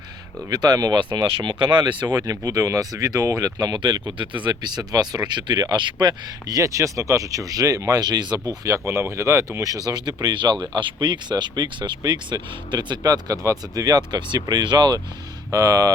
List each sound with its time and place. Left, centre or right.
0.5 s speech: right
1.7 s speech: right
5.3 s speech: right
6.6 s speech: right
8.6 s speech: right
13.0 s speech: right
15.5 s speech: right